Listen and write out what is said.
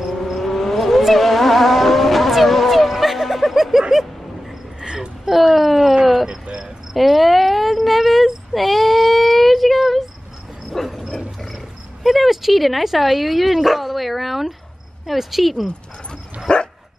Oh, there's Memphis. There she comes. Hey, that was cheating. I saw you. You didn't go all the way around. That was cheating.